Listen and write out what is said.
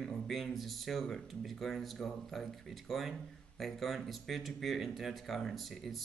Of being the silver to Bitcoin's gold. Like Bitcoin, Litecoin is peer-to-peer internet currency. It's